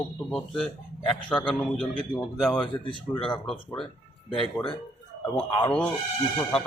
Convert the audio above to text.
বক্তব্য হচ্ছে 191 জনকে ইতিমধ্যে দেওয়া হয়েছে 30 কোটি টাকা খরচ করে, ব্যয় করে, এবং আরও 227।